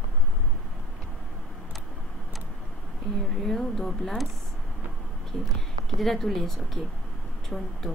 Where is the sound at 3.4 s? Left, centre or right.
Centre.